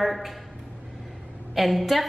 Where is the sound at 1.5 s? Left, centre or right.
Centre.